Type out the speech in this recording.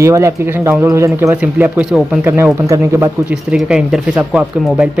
ये वाला application download हो जाने के बाद सिंपली आपको इसे ओपन करना है। ओपन करने के बाद कुछ इस तरीके का इंटरफेस आपको आपके मोबाइल पे।